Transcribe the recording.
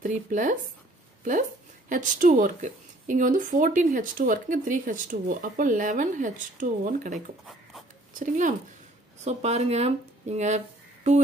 3 plus plus H2O இருக்குது. இங்கே வந்து 14 H2O இருக்குது, இங்கே 3 H2O. அப்போ 11 H2Oன்னு கிடைக்கும். சரிங்களா? ஸோ பாருங்கள், இங்கே 2.